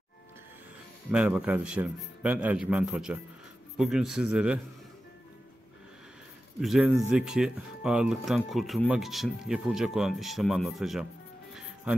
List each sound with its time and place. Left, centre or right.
1.1 s speech: centre
6.6 s speech: centre